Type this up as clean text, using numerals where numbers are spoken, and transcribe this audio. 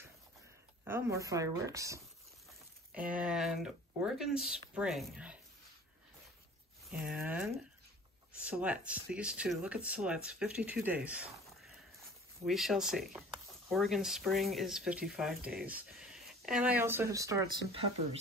Oh, more fireworks. And Oregon Spring. And Siletz. These two. Look at Siletz, 52 days. We shall see. Oregon Spring is 55 days. And I also have started some peppers.